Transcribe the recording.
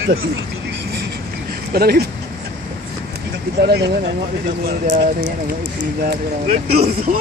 Padahal kita udah nengok-nengok di sini, dia nengok-nengok isinya segala macam.